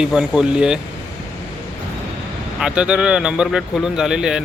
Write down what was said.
ती पण खोलली आहे. आता तर नंबर प्लेट खोलून झालेली आहे.